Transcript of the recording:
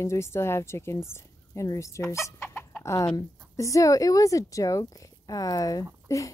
We still have chickens and roosters. So it was a joke.